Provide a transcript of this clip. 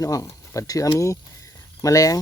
น้อง บัดเทื่อมีแมลง